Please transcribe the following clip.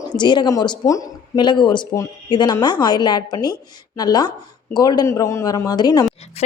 ஜீரகம் ஒரு ஸ்பூன், மிளகு ஒரு ஸ்பூன். இதை நம்ம ஆயிலில் ஆட் பண்ணி நல்லா கோல்டன் ப்ரௌன் வர மாதிரி நம்ம.